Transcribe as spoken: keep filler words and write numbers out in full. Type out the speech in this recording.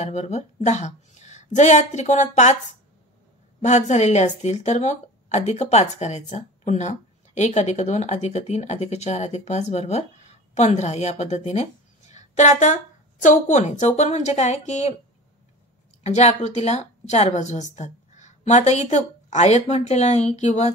बरोबर दहा. जर या त्रिकोणात पाच भाग झालेले असतील तर मग अधिक पाच करायचा. पुन्हा एक अधिक दोन अधिक तीन अधिक चार अधिक पाच बरोबर पंधरा या पद्धतीने. तर आता चौकोन आहे. चौकोन म्हणजे काय की ज्या आकृतीला चार बाजू असतात. मग आता इथं आयत म्हटलेला नाही किंवा.